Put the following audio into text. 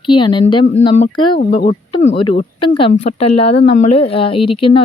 നമുക്ക് ഒട്ടും കംഫർട്ടല്ലാതെ നമ്മൾ ഇരിക്കുന്ന.